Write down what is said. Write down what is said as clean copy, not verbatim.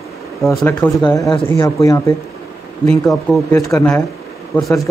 Select हो चुका है। ऐसे ही आपको यहाँ पे लिंक आपको पेस्ट करना है और सर्च।